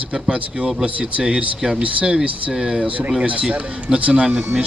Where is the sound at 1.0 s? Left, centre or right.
Centre.